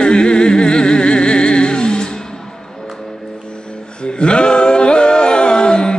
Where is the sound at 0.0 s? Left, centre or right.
Left.